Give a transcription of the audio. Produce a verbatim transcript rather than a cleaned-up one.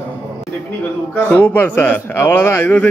Technique வந்து உட்கார. Super sir, அவ்வளோதான். இது.